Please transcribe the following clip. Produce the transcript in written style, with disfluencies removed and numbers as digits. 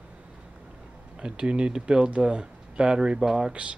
I do need to build the battery box.